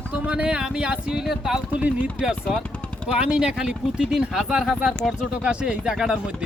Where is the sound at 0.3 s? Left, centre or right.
Centre.